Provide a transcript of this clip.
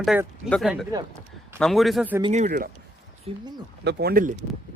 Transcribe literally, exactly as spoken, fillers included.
മറ്റേ ഇതൊക്കെ ഉണ്ട്. നമുക്കൊരു ദിവസം സ്വിമ്മിങ്ങിന് വിടിടാം. സ്വിമ്മിങ്ങോ? ഇതാ പോണ്ടില്ലേ?